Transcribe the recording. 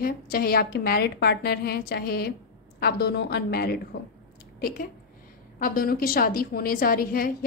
है, चाहे आपके मैरिड पार्टनर हैं, चाहे आप दोनों अनमैरिड हो, ठीक है। आप दोनों की शादी होने जा रही है।